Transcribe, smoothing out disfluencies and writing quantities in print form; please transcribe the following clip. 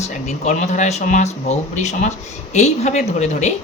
একদিন কর্মধারয় সমাস, বহুব্রীহি সমাস, এইভাবে ধরে ধরে।